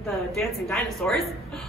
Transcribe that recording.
The dancing dinosaurs.